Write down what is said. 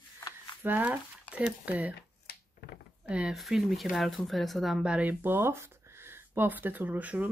و طبق فیلمی که براتون فرستادم برای بافتتون رو شروع.